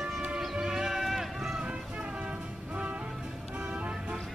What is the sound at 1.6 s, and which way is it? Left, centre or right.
Music, right.